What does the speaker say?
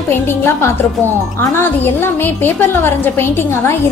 பெயிண்டிங்லாம் பார்த்துருப்போம். ஆனா அது எல்லாமே பேப்பர்ல வரைஞ்ச பெயிண்டிங்கா தான்.